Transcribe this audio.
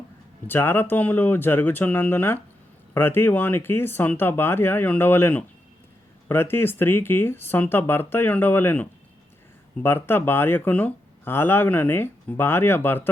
జారత్వములు జరుగుచున్నందున ప్రతి వానికి సొంత భార్య ఉండవలెను, ప్రతి స్త్రీకి సొంత భర్త ఉండవలెను. భర్త భార్యకును అలాగుననే భార్య భర్త.